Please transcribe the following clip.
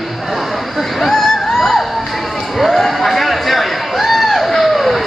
I gotta tell you.